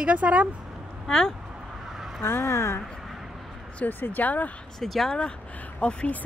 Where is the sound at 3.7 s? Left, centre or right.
Left.